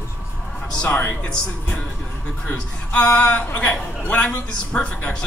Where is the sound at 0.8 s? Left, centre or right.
Left.